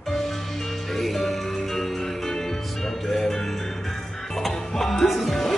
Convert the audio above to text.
Hey, smoke that weed. This is